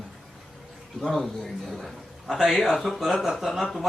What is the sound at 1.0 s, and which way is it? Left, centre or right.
Speech, centre.